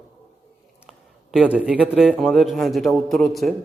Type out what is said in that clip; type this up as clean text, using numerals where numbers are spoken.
ঠিক আছে, এক্ষেত্রে আমাদের যেটা উত্তর হচ্ছে।